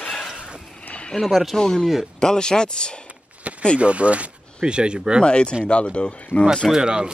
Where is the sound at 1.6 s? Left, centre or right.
Left.